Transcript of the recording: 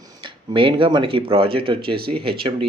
మెయిన్గా మనకి ఈ ప్రాజెక్ట్ వచ్చేసి హెచ్ఎండిఏ.